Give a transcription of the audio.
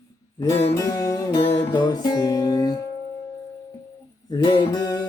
Re, mi, re, do, si. Re, mi.